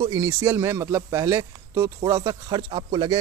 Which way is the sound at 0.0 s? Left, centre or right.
Centre.